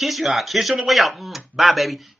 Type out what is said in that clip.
Kiss you. I kiss you on the way out. Bye, baby.